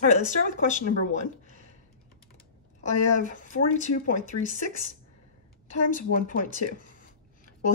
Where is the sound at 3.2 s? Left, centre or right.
Left.